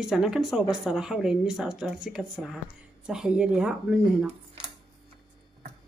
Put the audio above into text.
أنا كنصاوبها الصراحة، ولا صاحبتي كتصنعها. تحية ليها من هنا.